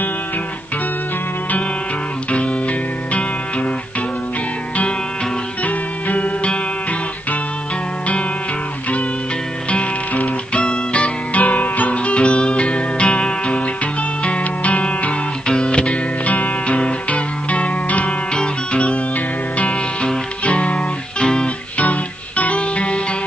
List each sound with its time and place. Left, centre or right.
3.1 s music: left
5.6 s music: left
10.5 s music: left
11.3 s music: left
11.9 s music: left
15.4 s music: left
18.3 s music: left
20.4 s music: left
21.2 s music: left
22.6 s music: left